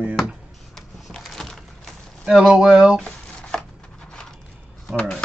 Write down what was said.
LOL. All right.